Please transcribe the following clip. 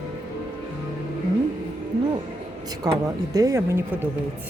Ну, цікава ідея, мені подобається.